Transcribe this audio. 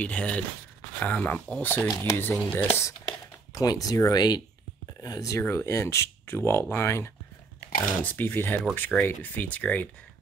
Head. I'm also using this 0.08 0 inch DeWalt line. Speedfeed head works great, it feeds great.